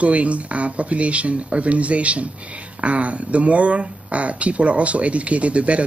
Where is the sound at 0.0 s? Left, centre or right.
Right.